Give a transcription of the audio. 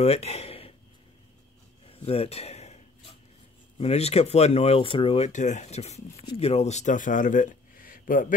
It that I mean, I just kept flooding oil through it to get all the stuff out of it. But